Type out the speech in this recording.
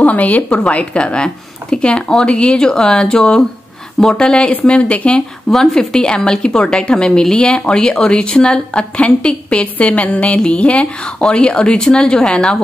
हमें ये प्रोवाइड कर रहा है, ठीक है। और ये जो बोतल है इसमें देखें 150 ml की प्रोडक्ट हमें मिली है और ये original authentic page से मैंने ली है और ये ओरिजिनल जो है ना।